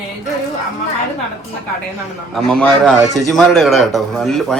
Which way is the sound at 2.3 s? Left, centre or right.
Centre.